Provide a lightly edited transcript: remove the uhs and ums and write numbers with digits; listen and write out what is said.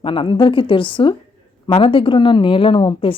మనందరికీ తెలుసు, మన దగ్గర ఉన్న నీళ్లను వంపేసి.